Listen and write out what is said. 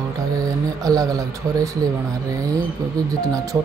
उठा के यानी अलग अलग छोर इसलिए बना रहे हैं क्योंकि जितना छोटा।